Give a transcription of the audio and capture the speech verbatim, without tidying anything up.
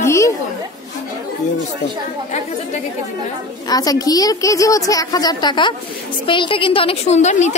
ঘি আচ্ছা, ঘিয়ের কেজি হচ্ছে এক হাজার টাকা। স্মেলটা কিন্তু অনেক সুন্দর, নিতে।